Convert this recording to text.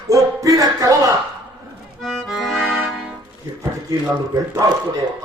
ఓ పీడ కలల ఇప్పటికీ నన్ను వెంటాడుతూనే.